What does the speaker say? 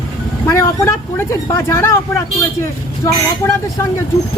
মানে অপরাধ করেছে বা যারা অপরাধ করেছে, অপরাধের সঙ্গে যুক্ত।